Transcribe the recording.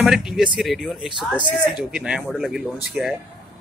हमारी TVS की radian 110 CC जो कि नया मॉडल अभी लॉन्च किया है।